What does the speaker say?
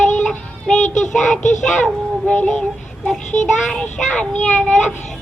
भेटीसाठी शामू बोले लक्षीदार शामियानाला.